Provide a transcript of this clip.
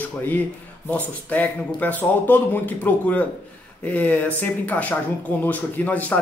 Aí, nossos técnicos, o pessoal, todo mundo que procura sempre encaixar junto conosco aqui, nós estaremos.